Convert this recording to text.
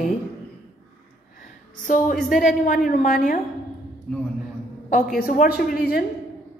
So is there anyone in Romania? No one, no one. Okay, so what's your religion?